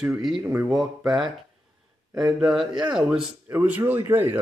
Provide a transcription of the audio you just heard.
To eat, and we walked back, and yeah, it was really great.